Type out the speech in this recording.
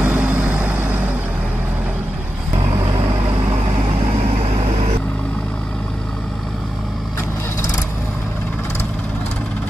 (no speech)